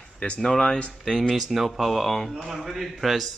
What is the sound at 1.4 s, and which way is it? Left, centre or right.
A man's voice, centre.